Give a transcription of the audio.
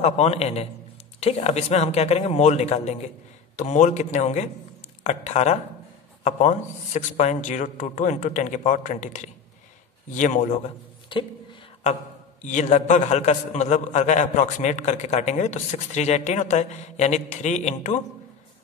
Upon Na। ठीक है, अब इसमें हम क्या करेंगे, मोल निकाल लेंगे। तो मोल कितने होंगे, 18 अपॉन 6.022 इंटू 10 के पावर 23, ये मोल होगा। ठीक, अब ये लगभग हल्का मतलब हल्का अप्रॉक्सीमेट करके काटेंगे तो 6 3 18 होता है, यानी 3 इंटू।